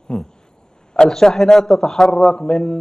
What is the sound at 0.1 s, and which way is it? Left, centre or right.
A man's voice, centre.